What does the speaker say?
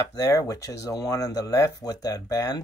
Up there, which is the one on the left with that band.